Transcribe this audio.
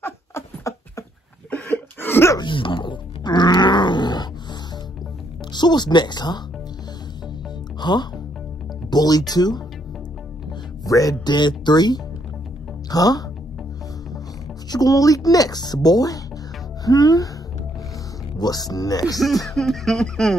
So what's next, huh? Huh? Bully 2? Red Dead 3? Huh? What you gonna leak next, boy? Hmm? What's next?